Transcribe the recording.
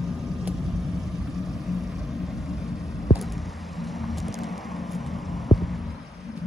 (no speech)